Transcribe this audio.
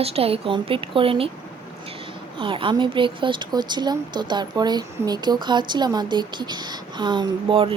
আগে কমপ্লিট করে নিই। আর আমি ব্রেকফাস্ট করছিলাম, তো তারপরে মেয়েকেও খাওয়াচ্ছিলাম, আর দেখি বর।